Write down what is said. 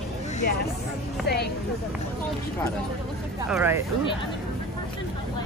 Yes. Same. All right. Ooh.